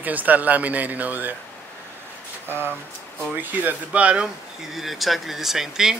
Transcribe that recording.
Can start laminating over there. Over here at the bottom, he did exactly the same thing.